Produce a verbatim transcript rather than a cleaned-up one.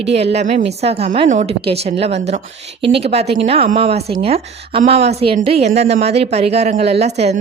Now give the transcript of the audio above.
Video எல்லாமே miss ஆகாமல் நோட்டிஃபிகேஷனில் வந்துடும். இன்றைக்கி பார்த்தீங்கன்னா அமாவாசைங்க. அமாவாசை என்று எந்தெந்த மாதிரி பரிகாரங்கள் எல்லாம்.